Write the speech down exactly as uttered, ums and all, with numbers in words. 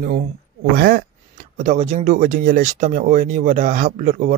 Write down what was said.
U he to ka jing du ka jing yele sitam yang o ini wada hap lot ko.